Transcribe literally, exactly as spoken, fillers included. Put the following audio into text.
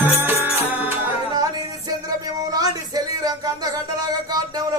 నాయనా, నీది చంద్రబింబం లాంటి శరీరం కందగడ్డలాగా కాడ్డంలో.